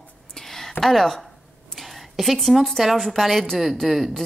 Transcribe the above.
Alors, effectivement, tout à l'heure, je vous parlais de